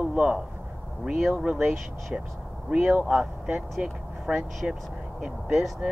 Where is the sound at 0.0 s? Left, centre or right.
Centre.